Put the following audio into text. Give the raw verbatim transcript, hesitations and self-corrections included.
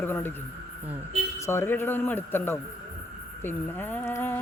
പറഞ്ഞോണ്ടിരിക്കും. Sorry കേട്ടിട്ട് അവന് മടുത്തുണ്ടാവും. പിന്നെ.